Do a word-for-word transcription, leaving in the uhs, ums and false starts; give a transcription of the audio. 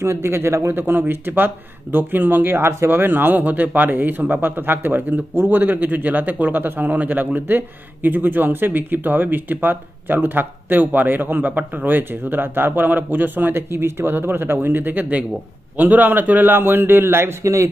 দিকে জেলাগুলিতে কোনো বৃষ্টিপাত দক্ষিণবঙ্গে আর সেভাবে নাও হতে পারে, এই সব ব্যাপারটা থাকতে পারে। কিন্তু পূর্ব দিকের কিছু জেলাতে, কলকাতা সংলগ্ন জেলাগুলিতে কিছু কিছু অংশে বিক্ষিপ্তভাবে বৃষ্টিপাত চালু থাকতেও পারে, এরকম ব্যাপারটা রয়েছে। সুতরাং তারপর আমরা পুজোর সময়তে কী বৃষ্টিপাত হতে পারে সেটা উইন্ডি থেকে দেখব। বন্ধুরা, আমরা চলে এলাম উইন্ডির লাইভ স্ক্রিনে।